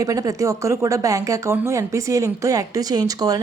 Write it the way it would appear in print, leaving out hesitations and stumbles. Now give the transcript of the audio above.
అయిపోయిన ప్రతి ఒక్కరూ కూడా బ్యాంక్ అకౌంట్ను ఎన్పిసిఐ లింక్తో యాక్టివ్ చేయించుకోవాలని.